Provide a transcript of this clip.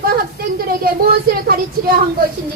학생들에게 무엇을 가르치려 한 것입니까?